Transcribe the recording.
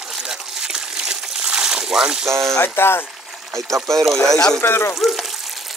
Aguanta. Ahí está. Ahí está Pedro, ya dice. Pedro.